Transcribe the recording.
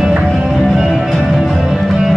(no speech)